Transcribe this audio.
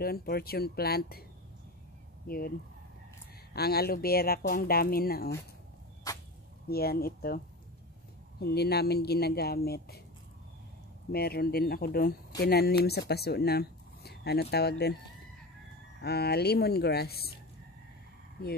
Doon, fortune plant. Yun. Ang aloe vera ko, ang dami na oh. Yan, ito. Hindi namin ginagamit. Meron din ako doon tinanim sa paso na ano tawag doon? Lemongrass. Yun.